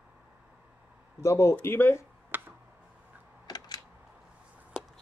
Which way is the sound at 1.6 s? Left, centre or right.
Left.